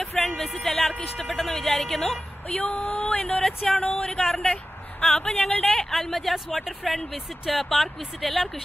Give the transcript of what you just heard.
Front visit എല്ലാവർക്കും ഇഷ്ടപ്പെട്ടെന്ന് വിചാരിക്കുന്നു. അയ്യോ, എന്തോരൊച്ചയാണോ ഒരു കാറിന്റെ. അപ്പൊ ഞങ്ങളുടെ Al Majaz water front visit, park visit എല്ലാവർക്കും.